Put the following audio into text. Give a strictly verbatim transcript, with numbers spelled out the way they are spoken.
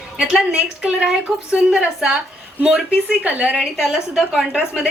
यातला next colour आहे खूप सुंदर असा मोरपिसी कलर आणि त्याला सुद्धा कॉन्ट्रास्टमध्ये.